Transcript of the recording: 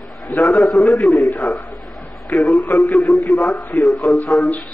ज्यादा समय भी नहीं था, केवल कल के दिन की बात थी और कल सांझ।